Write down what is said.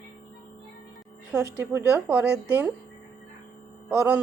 ষষ্ঠী পুজোর পরের দিন।